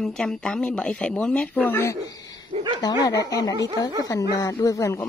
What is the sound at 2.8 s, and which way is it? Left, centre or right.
Speech, left.